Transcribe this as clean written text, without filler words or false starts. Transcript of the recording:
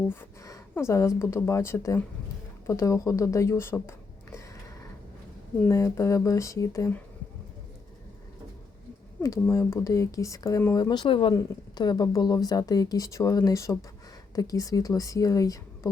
Ну, зараз буду бачити, потроху додаю, щоб не переборщити. Думаю, буде якийсь кремовий. Можливо, треба було взяти якийсь чорний, щоб такий світло-сірий.